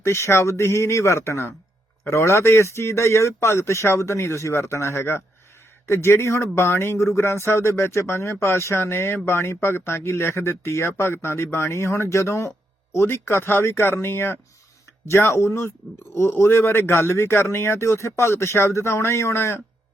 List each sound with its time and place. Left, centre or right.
0.0 s speech: left